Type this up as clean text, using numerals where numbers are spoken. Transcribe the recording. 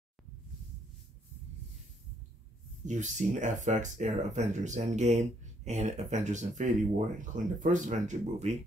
You've seen FX air Avengers Endgame and Avengers Infinity War, including the first Avenger movie.